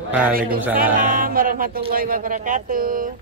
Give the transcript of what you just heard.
Waalaikumsalam warahmatullahi wabarakatuh.